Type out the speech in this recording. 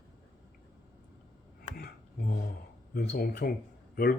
와, 면서 엄청.